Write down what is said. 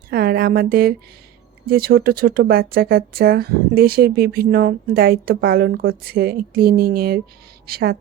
আর আমাদের যে ছোট ছোট বাচ্চা কাচ্চা দেশের বিভিন্ন দায়িত্ব পালন করছে ক্লিনিংয়ের সাথে।